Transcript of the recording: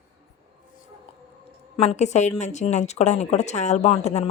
మనకి సైడ్ మంచిగా నంచుకోవడానికి కూడా చాలా బాగుంటుంది.